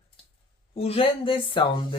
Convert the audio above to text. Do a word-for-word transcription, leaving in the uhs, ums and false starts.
Eugène de Sand.